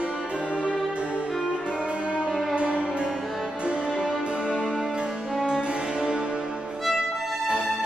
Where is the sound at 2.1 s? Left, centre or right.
Right.